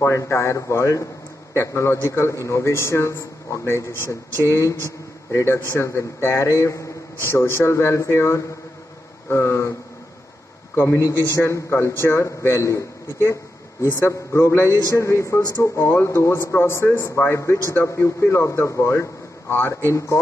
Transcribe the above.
For entire world, technological innovations, organization change, reductions in tariff, social welfare, communication, culture, value. ठीक है, ये सब। Globalization refers to all those process by which the people of the world are in.